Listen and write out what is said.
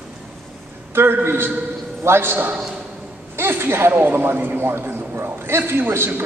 Third reason, lifestyle. If you had all the money you wanted in the world, if you were super